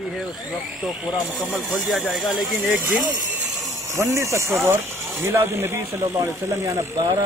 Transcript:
है उस वक्त तो पूरा मुकम्मल खोल दिया जाएगा, लेकिन एक दिन 19 अक्टूबर मिलादुन नबी सल्लल्लाहु अलैहि वसल्लम यानी 12।